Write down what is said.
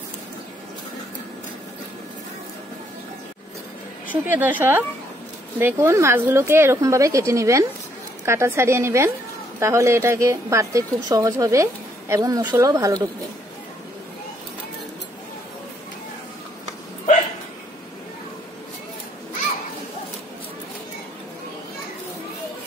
সুপ্রিয় দর্শক, দেখুন মাছগুলোকে এরকমভাবে কেটে নেবেন, কাটা ছাড়িয়ে নেবেন, তাহলে এটাকে বাটতে খুব সহজ হবে এবং মশলাও ভালো ঢুকবে।